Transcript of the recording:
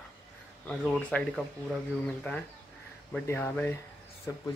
Road side का पूरा view मिलता है, बट यहाँ पे सब कुछ।